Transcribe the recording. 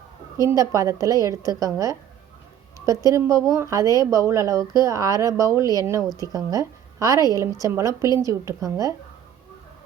இந்த பதத்தில் எடுத்துக்கோங்க. இப்போ திரும்பவும் அதே பவுல் அளவுக்கு அரை பவுல் எண்ணெய் ஊற்றிக்கோங்க. அரை எலுமிச்சம்பழம் பிழிஞ்சு விட்டுக்கோங்க.